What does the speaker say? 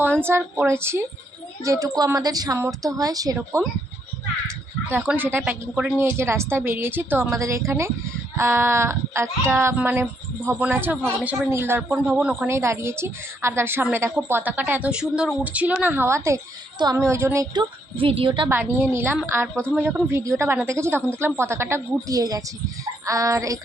Sponsor করেছি, যেটুকু আমাদের সামর্থ্য হয় সেরকম। তো এখন সেটা প্যাকিং করে নিয়ে এই যে রাস্তায় বেরিয়েছি। তো আমাদের এখানে একটা মানে ভবন আছে, ওই ভবনের সামনে নীলদর্পণ ভবন, ওখানেই দাঁড়িয়েছি। আর তার সামনে দেখো পতাকাটা এত সুন্দর উঠছিল না হাওয়াতে, তো আমি ওই জন্য একটু ভিডিওটা বানিয়ে নিলাম। আর প্রথমে যখন ভিডিওটা বানাতে গেছি তখন দেখলাম পতাকাটা গুটিয়ে গেছে। আর।